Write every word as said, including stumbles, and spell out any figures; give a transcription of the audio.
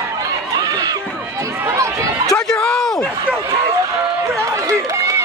Take it home! Let's go, Chase! We're out of here!